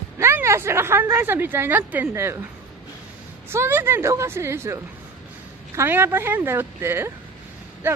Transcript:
なんで私が犯罪者みたいになってんだよ。その時点でおかしいでしょ。髪型変だよって。だ。